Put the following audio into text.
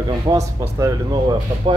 Компас, поставили новый автопайп.